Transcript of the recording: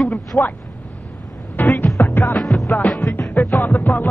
Shoot him twice. Deep psychotic society. It's hard to find.